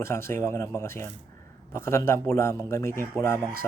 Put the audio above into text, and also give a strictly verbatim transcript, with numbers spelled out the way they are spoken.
Sa Hiwaga ng Pangasinan. Pakatandaan po lamang, gamitin po lamang sa